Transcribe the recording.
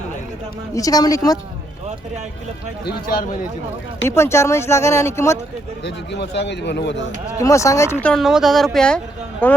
हिची काय म्हणली किंमत? हे बी 4 महिन्याची. ही पण 4 महिन्याची लागण आहे आणि किंमत? त्याची किंमत सांगायची बा 90,000. किंमत सांगायची मित्रांनो 90,000 रुपये आहे. कोणाला.